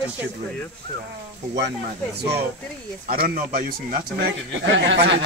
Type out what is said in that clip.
Children for one mother. So I don't know by using nutmeg.